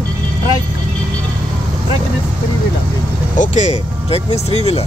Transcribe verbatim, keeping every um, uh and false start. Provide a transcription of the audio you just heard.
Trike. Trike means three wheeler. Okay, trike means three wheeler.